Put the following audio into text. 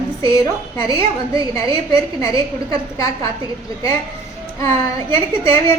சேரும். நிறைய வந்து நிறைய பேருக்கு நிறைய கொடுக்கறதுக்காக காத்துக்கிட்டு இருக்கேன். எனக்கு தேவையான.